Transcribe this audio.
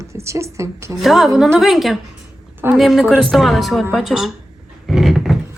Чистеньке. Так, воно новеньке. Ним не користувалась, от бачиш.